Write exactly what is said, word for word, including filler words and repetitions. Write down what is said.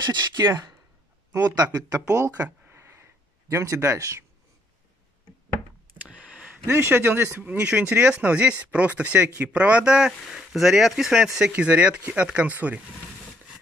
Флешечки. Вот так вот эта полка. Идемте дальше. Следующий отдел, здесь ничего интересного. Здесь просто всякие провода, зарядки. Здесь хранятся всякие зарядки от консоли.